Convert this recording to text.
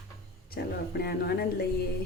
ચાલો, આપણે આનો આનંદ લઈએ.